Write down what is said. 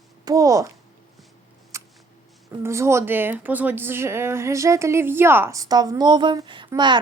По згоді жителів я став новим мером.